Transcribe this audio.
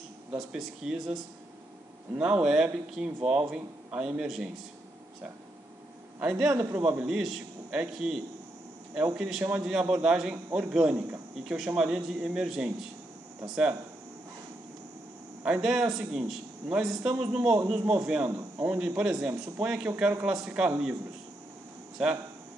Das pesquisas na web que envolvem a emergência, certo? A ideia do probabilístico é que é o que ele chama de abordagem orgânica e que eu chamaria de emergente, tá certo? A ideia é o seguinte: nós estamos nos movendo onde, por exemplo, suponha que eu quero classificar livros, certo?